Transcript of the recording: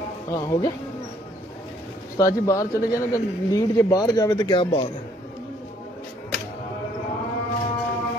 हाँ हो गया उस्ताद जी, बाहर चले गए ना तो लीड जे बाहर जावे तो क्या बात है।